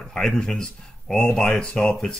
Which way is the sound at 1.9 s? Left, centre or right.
Centre.